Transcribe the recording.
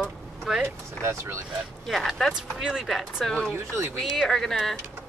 What? So that's really bad. Yeah, that's really bad. So well, usually we are gonna.